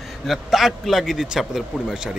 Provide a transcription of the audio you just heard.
যেটা তাক লাগিয়ে দিচ্ছে আপনাদের পূর্ণিমার শাড়ি।